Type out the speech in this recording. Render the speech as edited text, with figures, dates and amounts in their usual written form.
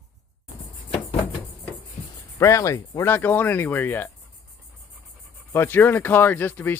Brantlee, we're not going anywhere yet. But you're in the car just to be